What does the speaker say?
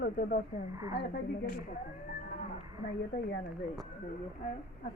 তো 10 না, ইয়েটা ইয়া না যে।